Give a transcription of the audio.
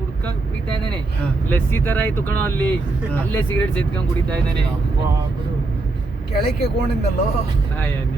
ಕುಡಿತಾ ಇದ್ದಾನೆ. ಲಸ್ಸಿ ತರ ಆಯ್ತು ಕಣೋ ಅಲ್ಲಿ. ಅಲ್ಲೇ ಸಿಗರೇಟ್ ಸೇದ್ಕೊಂಡ್ ಕುಡಿತಾ ಇದ್ದಾನೆ. ಕೆಳಕ್ಕೆ ಕೊಂಡಿದ್ದಲ್ಲೋ. ಅಯ್ಯ.